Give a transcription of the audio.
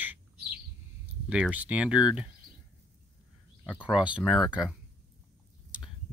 They are standard across America.